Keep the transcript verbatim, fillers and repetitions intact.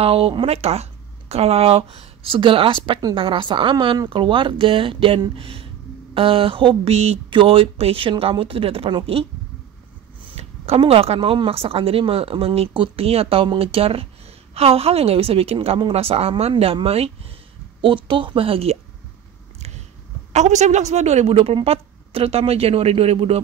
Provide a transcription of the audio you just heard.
Mereka, kalau segala aspek tentang rasa aman, keluarga, dan uh, hobi, joy, passion kamu itu tidak terpenuhi, kamu gak akan mau memaksakan diri mengikuti atau mengejar hal-hal yang gak bisa bikin kamu ngerasa aman, damai, utuh, bahagia. Aku bisa bilang setelah dua ribu dua puluh empat, terutama Januari dua ribu dua puluh